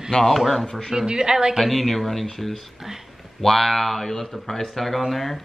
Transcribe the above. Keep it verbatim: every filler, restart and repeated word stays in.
No, I'll wear them for sure. You do? I like I need new running shoes. Wow, you left the price tag on there?